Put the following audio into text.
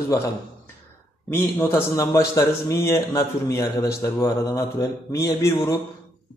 Bakalım. Mi notasından başlarız. Mi'ye natür mi arkadaşlar, bu arada natürel. Mi'ye bir vurup.